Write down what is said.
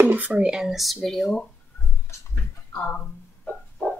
Before we end this video.